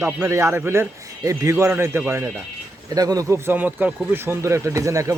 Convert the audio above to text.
আপনার এই আরএফএল এর এই ভিগোরা নিতে পারেন। এটা এটা কিন্তু খুব চমৎকার, খুবই সুন্দর একটা ডিজাইন। একেবারে।